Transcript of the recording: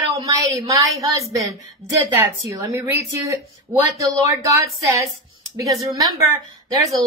Almighty, my husband did that to you. Let me read to you what the Lord God says, because remember, there's a